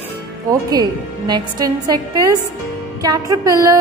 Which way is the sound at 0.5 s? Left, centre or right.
Centre.